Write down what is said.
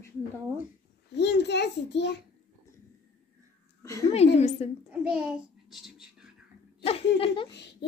Yin. Ma yintmsnt? Bac.